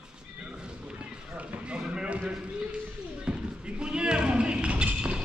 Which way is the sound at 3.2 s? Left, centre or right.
Right.